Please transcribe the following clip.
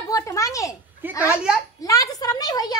Vote मांगे। की कहलियै? लाज शरम नहीं होइया।